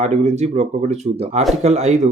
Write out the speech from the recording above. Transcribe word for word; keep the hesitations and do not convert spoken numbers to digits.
వాటి గురించి ఇప్పుడు ఒక్కొక్కటి చూద్దాం. ఆర్టికల్ ఐదు.